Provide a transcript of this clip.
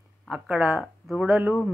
అక్కడ దూడలు.